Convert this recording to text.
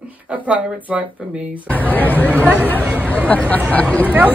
A pirate's life for me.